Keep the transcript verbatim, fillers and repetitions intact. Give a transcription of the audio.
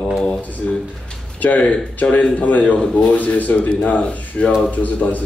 哦，就是教练教练他们有很多一些设定，那需要就是短时。